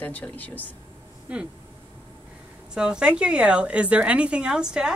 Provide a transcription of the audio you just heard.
Potential issues. So thank you, Yael. Is there anything else to add?